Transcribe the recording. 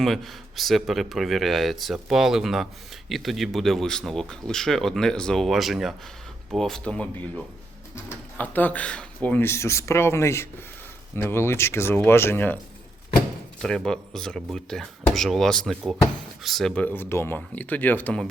Все перепровіряється, паливна, і тоді буде висновок. Лише одне зауваження по автомобілю. А так, повністю справний. Невеличке зауваження треба зробити вже власнику в себе вдома. І тоді автомобіль.